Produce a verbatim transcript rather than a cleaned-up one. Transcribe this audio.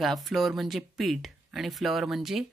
Flour म्हणजे पीठ आणि फ्लॉवर म्हणजे.